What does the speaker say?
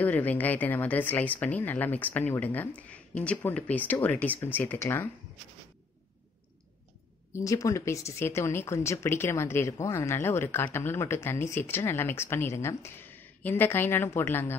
ஒரு வெங்காயத்தை இந்த மாதிரி ஸ்லைஸ் பண்ணி நல்லா மிக்ஸ் பண்ணி விடுங்க. இஞ்சி பூண்டு பேஸ்ட்டு ஒரு டீஸ்பூன் சேர்த்துக்கலாம். இஞ்சி பூண்டு பேஸ்ட்டு சேர்த்த உடனே கொஞ்சம் பிடிக்கிற மாதிரி இருக்கும். அதனால் ஒரு 1/4 டம்ளர் மட்டும் தண்ணி சேர்த்துட்டு நல்லா மிக்ஸ் பண்ணிடுங்க. எந்த காய்னாலும் போடலாங்க.